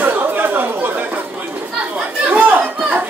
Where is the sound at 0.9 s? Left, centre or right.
Right.